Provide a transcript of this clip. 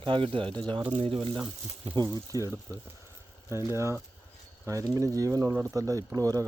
കാ കിട്ടി അതിന്റെ ചാറും നീരും എല്ലാം ഊറ്റിയെടുത്ത് അതിന്റെ ആ അരിമ്പിന് ജീവനുള്ളിടത്തെല്ലാം ഇപ്പോഴും ഓരോ.